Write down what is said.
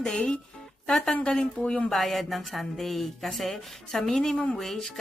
Tatanggalin po yung bayad ng Sunday. Kasi sa minimum wage,